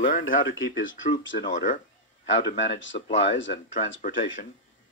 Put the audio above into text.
Learned how to keep his troops in order, how to manage supplies and transportation.